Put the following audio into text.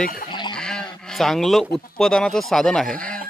एक चांगलं उत्पादनाचं साधन आहे.